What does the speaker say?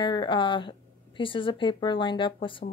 Pieces of paper lined up with some